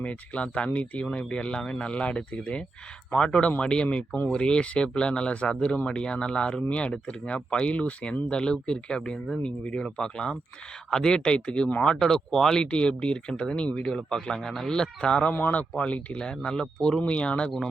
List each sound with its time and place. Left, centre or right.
0.0 s speech: centre